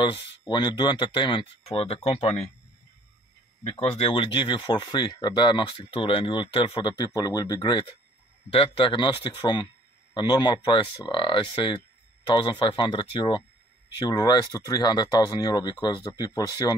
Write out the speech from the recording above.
Because when you do entertainment for the company, because they will give you for free a diagnostic tool and you will tell for the people it will be great. That diagnostic from a normal price, I say 1,500 euro, he will rise to 300,000 euro because the people see on